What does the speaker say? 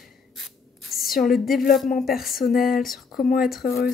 Sur le développement personnel, sur comment être heureux.